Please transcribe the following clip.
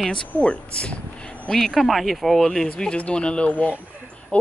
Sports. We ain't come out here for all this. We just doing a little walk. Oh,